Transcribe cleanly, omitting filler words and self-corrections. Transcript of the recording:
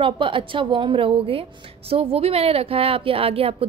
Proper अच्छा warm रहोगे। सो वो भी मैंने रखा है आपके आगे, आपको।